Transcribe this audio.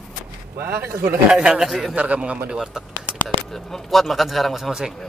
Banyak sebenarnya yang kasih. Ntar gampang-gampang di warteg kita gitu. Kuat makan sekarang, Mas Oseng.